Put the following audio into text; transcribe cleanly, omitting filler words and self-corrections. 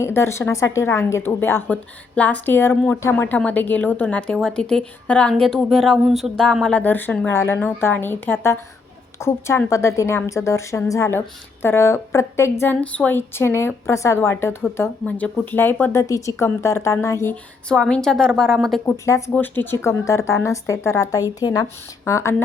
दर्शनासाठी रांगेत उभे आहोत. लास्ट इयर मोठ्या मठामध्ये गेलो होतो ना, तेव्हा तिथे रांगेत उभे राहूनसुद्धा आम्हाला दर्शन मिळालं नव्हतं आणि इथे आता खूप छान पद्धतीने आमचं दर्शन झालं. तर प्रत्येकजण स्वइच्छेने प्रसाद वाटत होतं, म्हणजे कुठल्याही पद्धतीची कमतरता नाही. स्वामींच्या दरबारामध्ये कुठल्याच गोष्टीची कमतरता नसते. तर आता इथे ना अन्न.